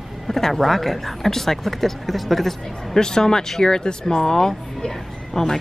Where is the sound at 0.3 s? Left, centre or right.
Centre.